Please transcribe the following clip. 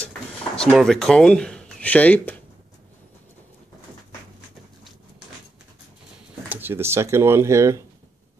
It's more of a cone shape. Let's see the second one here.